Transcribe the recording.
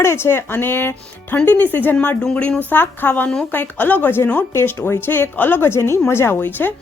મળે છે અને ઠંડીની સિઝનમાં ડુંગળીનું શાક ખાવાનું કંઈક અલગ જ એનો ટેસ્ટ હોય છે, એક અલગ જ એની મજા હોય છે.